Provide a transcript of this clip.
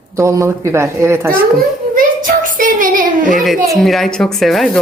Dolmalık biber. Evet aşkım. Dolmalık biberi çok severim. Evet, Miray çok sever.